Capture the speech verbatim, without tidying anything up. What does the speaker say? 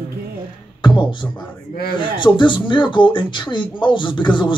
Come on, somebody. Amen. So this miracle intrigued Moses because it was